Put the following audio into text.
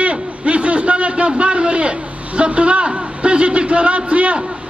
И си останаха варвари. Затова тази декларация.